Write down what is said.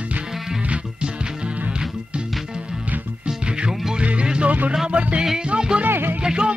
Shumburii sokoraa martee nunguree.